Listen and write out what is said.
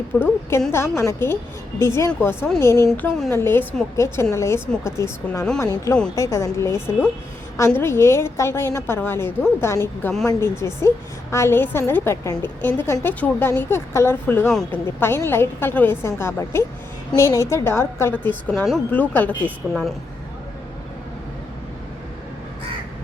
ఇప్పుడు కింద మనకి డిజైన్ కోసం నేను ఇంట్లో ఉన్న లేస్ ముక్కే చిన్న లేస్ ముక్క తీసుకున్నాను. మన ఇంట్లో ఉంటాయి కదండి లేసులు, అందులో ఏ కలర్ అయినా పర్వాలేదు, దానికి గమ్ అంటించేసి ఆ లేస్ అన్నది పెట్టండి. ఎందుకంటే చూడ్డానికి కలర్ఫుల్గా ఉంటుంది. పైన లైట్ కలర్ వేసాం కాబట్టి నేనైతే డార్క్ కలర్ తీసుకున్నాను, బ్లూ కలర్ తీసుకున్నాను.